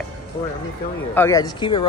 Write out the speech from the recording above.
Boy, I'm gonna film you. Oh yeah, just keep it rolling.